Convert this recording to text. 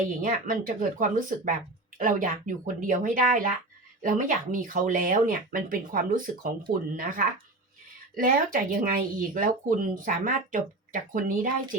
อย่างเงี้ย มันจะเกิดความรู้สึกแบบเราอยากอยู่คนเดียวให้ได้ละ เราไม่อยากมีเขาแล้วเนี่ย มันเป็นความรู้สึกของคุณนะคะ แล้วจะยังไงอีกแล้วคุณสามารถจบจากคนนี้ได้จ